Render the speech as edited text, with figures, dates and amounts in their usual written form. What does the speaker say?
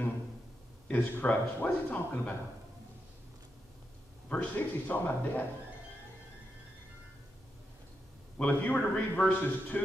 Is crushed. What is he talking about? Verse 6, he's talking about death. Well, if you were to read verses 2